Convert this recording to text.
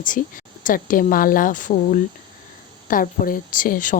চারটে মালা, ফুল, তারপরে হচ্ছে।